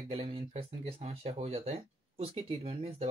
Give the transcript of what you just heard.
गले में इन्फेक्शन की समस्या हो जाता है, उसकी ट्रीटमेंट में इस दवा।